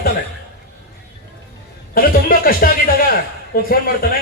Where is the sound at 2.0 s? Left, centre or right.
Left.